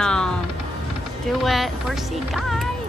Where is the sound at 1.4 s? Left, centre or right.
Centre.